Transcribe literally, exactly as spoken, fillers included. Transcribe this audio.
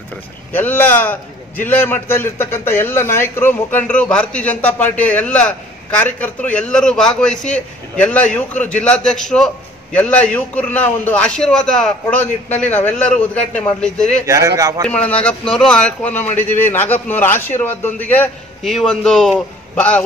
ಎಲ್ಲ ಜಿಲ್ಲೆ ಮಟ್ಟದಲ್ಲಿ ಇರ್ತಕ್ಕಂಥ ಎಲ್ಲ ನಾಯಕರು, ಮುಖಂಡರು, ಭಾರತೀಯ ಜನತಾ ಪಾರ್ಟಿಯ ಎಲ್ಲ ಕಾರ್ಯಕರ್ತರು ಎಲ್ಲರೂ ಭಾಗವಹಿಸಿ, ಎಲ್ಲ ಯುವಕರು, ಜಿಲ್ಲಾಧ್ಯಕ್ಷರು, ಎಲ್ಲ ಯುವಕರನ್ನ ಒಂದು ಆಶೀರ್ವಾದ ಕೊಡೋ ನಿಟ್ಟಿನಲ್ಲಿ ನಾವೆಲ್ಲರೂ ಉದ್ಘಾಟನೆ ಮಾಡಲಿದ್ದೀರಿ. ಪರಿಮಳ ನಾಗಪ್ಪನವರು ಆಹ್ವಾನ ಮಾಡಿದೀವಿ. ನಾಗಪ್ಪನವರ ಆಶೀರ್ವಾದದೊಂದಿಗೆ ಈ ಒಂದು.